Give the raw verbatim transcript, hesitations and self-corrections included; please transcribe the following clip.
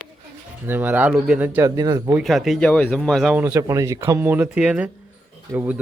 ને મારા આલુ બેન અત્યાર દિન જ ભૂખ્યા થઈ ગયા હોય, જમવા જવાનું છે પણ હજી ખમવું નથી એને એવું બધું.